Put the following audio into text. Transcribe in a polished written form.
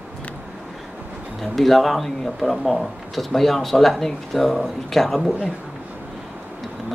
Nabi larang ni, apa nama, kita sembahyang solat ni kita ikat rambut ni.